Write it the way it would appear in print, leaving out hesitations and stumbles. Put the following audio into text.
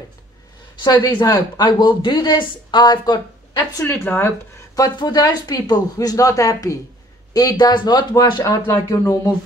So there's hope. I will do this. I've got absolute hope. But for those people who's not happy, it does not wash out like your normal.